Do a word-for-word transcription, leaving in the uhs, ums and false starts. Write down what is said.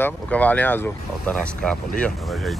O cavalinho azul. Faltando as capas ali, ó. Vai ajeitar.